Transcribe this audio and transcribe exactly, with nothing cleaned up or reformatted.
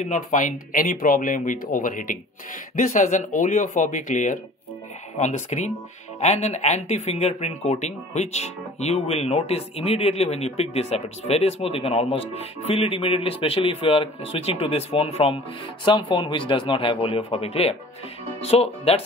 Did not find any problem with overheating. This has an oleophobic layer on the screen and an anti-fingerprint coating, which you will notice immediately when you pick this up. It's very smooth. You can almost feel it immediately, especially if you are switching to this phone from some phone which does not have oleophobic layer. So that's